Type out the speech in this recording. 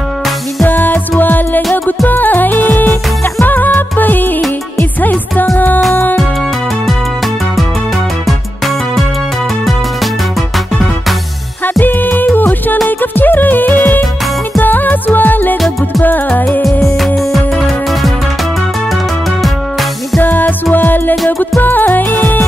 Midaas waa laga gudbaaye, gacmaha bay is haystaan. Haddii uu shalay gaf jiray, midaas waa laga gudbaaye, midaas waa laga gudbaaye.